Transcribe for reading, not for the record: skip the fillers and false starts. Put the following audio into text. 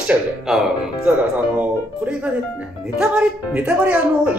しちゃうじゃん。あ、うん。そうだからさ、これがね、ネタバレ。